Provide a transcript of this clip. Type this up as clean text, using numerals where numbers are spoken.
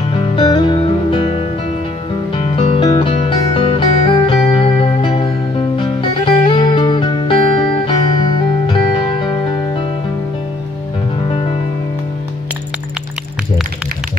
谢谢，谢谢，掌声。